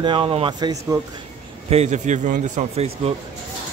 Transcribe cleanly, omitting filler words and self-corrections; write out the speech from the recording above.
Down on my Facebook page if you're viewing this on Facebook.